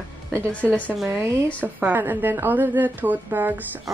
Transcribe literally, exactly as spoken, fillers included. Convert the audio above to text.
Nandyan sila sa may sofa. And then all of the tote bags.